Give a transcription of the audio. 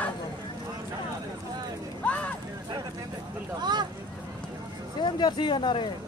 Same Jersey है ना रे।